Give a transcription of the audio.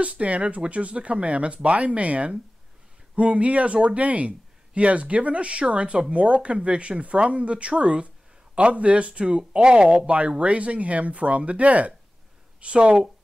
Standards, which is the commandments, by man whom he has ordained. He has given assurance of moral conviction from the truth of this to all by raising him from the dead. So